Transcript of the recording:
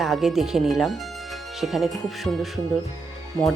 আগে দেখে নিলাম, সেখানে খুব সুন্দর সুন্দর।